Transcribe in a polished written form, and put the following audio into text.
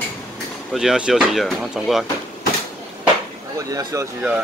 我今天要休息了，然后转过来。我今天要休息了。